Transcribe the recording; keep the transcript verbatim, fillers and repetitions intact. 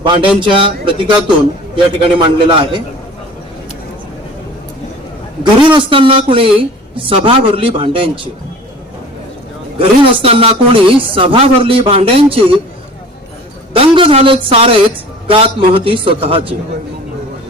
भांड्यांच्या प्रतीकातून या ठिकाणी मांडलेला आहे. घरी नसताना कुणी सभा भरली भांड्यांची, घरी नसताना कोणी सभा भरली भांड्यांची, दंग झालेत सारेच गात महती स्वतःची.